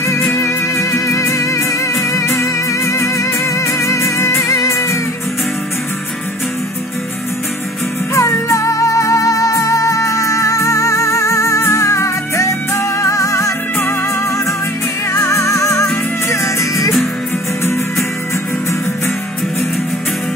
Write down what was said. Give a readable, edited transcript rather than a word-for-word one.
È là che dormono gli angeli.